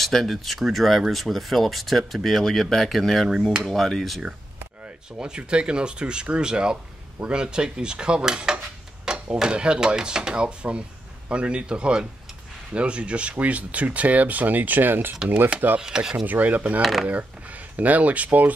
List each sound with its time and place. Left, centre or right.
0.0 s speech: centre
5.2 s a man's voice: centre
7.4 s dishes: centre
9.0 s speech: centre; by 15.5 s right
15.8 s dishes: centre
16.3 s speech: right